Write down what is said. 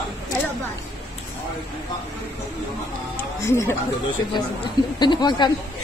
Halo, Bos. Ini makan.